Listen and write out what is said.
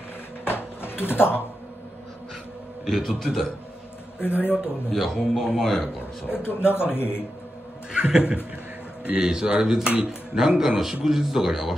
撮ってた？いや、撮ってたよ。え、何を撮るの？いや、本番前やからさ。中の日？いやいや、それあれ別に何かの祝日とかに合わ